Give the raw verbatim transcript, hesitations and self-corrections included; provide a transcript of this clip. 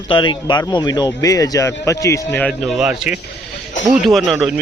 તારીખ બારમો મહિનો બે હજાર પચીસને આજનો વાર છે બુધવારના રોજ.